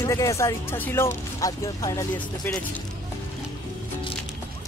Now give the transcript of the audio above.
থেকে আসার ইচ্ছা ছিল, আজকে ফাইনালি আসতে পেরেছি।